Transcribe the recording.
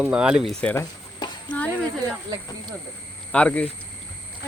നാല് പീസേടെ. ആർക്ക്?